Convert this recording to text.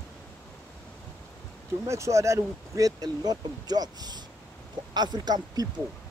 To make sure that we create a lot of jobs for African people.